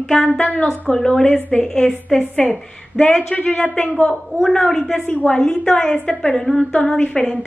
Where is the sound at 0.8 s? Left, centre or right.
Centre.